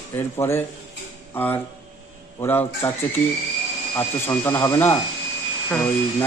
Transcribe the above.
এরপরে আর ওরা চাচ্ছে কি আর তো সন্তান হবে না, ওই।